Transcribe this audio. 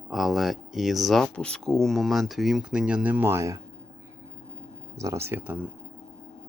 Але і запуску у момент вімкнення немає. Зараз я там.